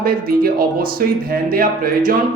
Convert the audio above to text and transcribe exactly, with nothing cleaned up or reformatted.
দিকে অবশ্যই ধ্যান দেওয়া প্রয়োজন।